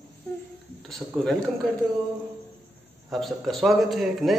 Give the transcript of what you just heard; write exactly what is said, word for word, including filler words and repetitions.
तो सबको welcome कर दो, आप सबका स्वागत है एक नए।